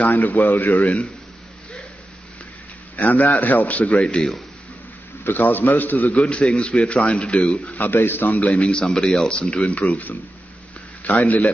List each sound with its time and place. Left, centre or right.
0.0 s a man's voice: left
3.0 s a man's voice: left
5.2 s a man's voice: left
6.2 s speech: left
7.8 s a man's voice: left
8.3 s speech: left
8.8 s speech: centre
9.1 s speech: left
9.7 s a man's voice: left